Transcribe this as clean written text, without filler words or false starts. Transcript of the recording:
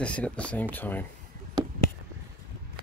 This in at the same time.